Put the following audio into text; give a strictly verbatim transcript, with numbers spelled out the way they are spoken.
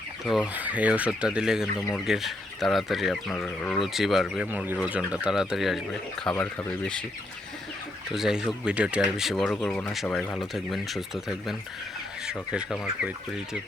তো এই ওষুধটা দিলে কিন্তু মুরগির তাড়াতাড়ি আপনার রুচি বাড়বে, মুরগির ওজনটা তাড়াতাড়ি আসবে, খাবার খাবে বেশি। তো যাই হোক, ভিডিওটি আর বেশি বড় করব না। সবাই ভালো থাকবেন, সুস্থ থাকবেন। শখের খামার ফরিদপুর ইউটিউব।